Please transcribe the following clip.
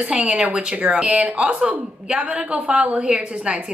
Just hang in there with your girl. And also, y'all better go follow Hairitage 19.